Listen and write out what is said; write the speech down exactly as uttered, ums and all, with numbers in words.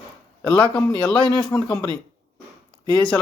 ಎಲ್ಲ ಕಂಪ್ನಿ, ಎಲ್ಲ investment company P S.